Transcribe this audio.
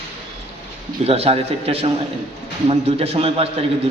বিকাল 4:30টার সময়, মানে 2টার সময় 5 তারিখে।